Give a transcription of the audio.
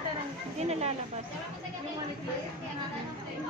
Hindi nalalabas.